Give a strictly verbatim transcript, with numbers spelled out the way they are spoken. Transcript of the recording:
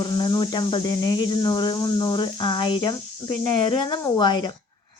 നൂറ്റമ്പതിന്, ഇരുന്നൂറ്, മുന്നൂറ്, ആയിരം, പിന്നെ ഏറി വന്നാൽ മൂവായിരം.